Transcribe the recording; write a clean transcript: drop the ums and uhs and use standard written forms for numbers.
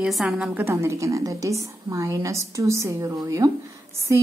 ആണ് നമുക്ക് തന്നിരിക്കുന്നത്. That is -2 0യും.